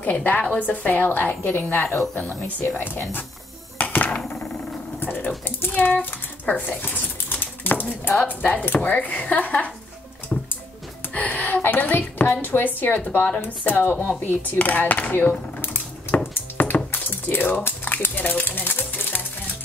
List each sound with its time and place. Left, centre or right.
0.0 s speech: left
3.7 s a sound: left
5.0 s dog: left
5.6 s a sound: left
5.9 s typewriter: left
8.2 s speech: left
10.3 s music: centre
11.1 s speech: left
16.3 s a sound: left
17.6 s music: left